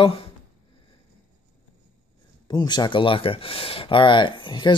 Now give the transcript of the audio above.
Boom shakalaka. All right, you guys.